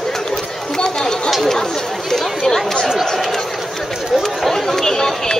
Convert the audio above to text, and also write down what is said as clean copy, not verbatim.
熊谷アンド背番号50、大竹洋平。